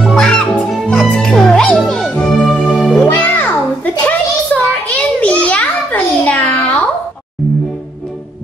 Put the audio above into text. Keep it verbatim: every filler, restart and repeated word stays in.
What? That's crazy! Wow, the cakes are in the oven now.